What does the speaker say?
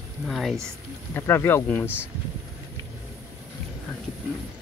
Mas dá pra ver algumas. Aqui.